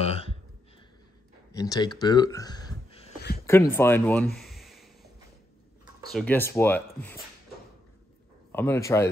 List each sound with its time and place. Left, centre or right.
0.0 s a sound: centre
1.5 s speech: centre
5.9 s speech: centre
8.5 s speech: centre